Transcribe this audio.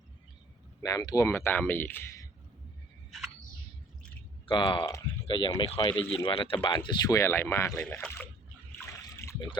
น้ำท่วมมาตามมาอีก ก็ยังไม่ค่อยได้ยินว่ารัฐบาลจะช่วยอะไรมากเลยนะครับ เหมือน